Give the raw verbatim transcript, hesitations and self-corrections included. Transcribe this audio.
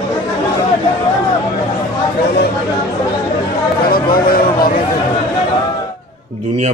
दुनिया।